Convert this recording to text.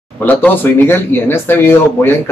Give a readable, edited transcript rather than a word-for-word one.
Hola a todos, soy Miguel y en este video voy a